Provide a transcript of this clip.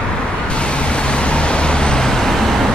(no speech)